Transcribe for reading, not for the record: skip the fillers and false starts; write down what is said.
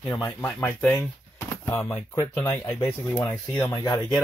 You know, my thing, my kryptonite. I basically, when I see them, I gotta get